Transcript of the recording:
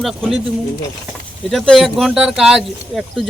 আমরা খুলি দিব। এটা তো 1 ঘন্টার কাজ, একটু।